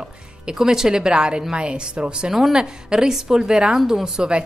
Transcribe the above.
E come celebrare il maestro se non rispolverando un suo vecchio